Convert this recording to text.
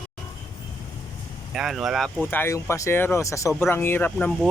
Yan, wala po tayong pasero sa sobrang hirap ng buhay.